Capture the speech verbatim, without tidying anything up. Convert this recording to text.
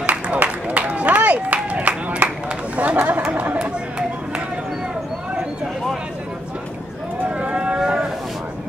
Nice!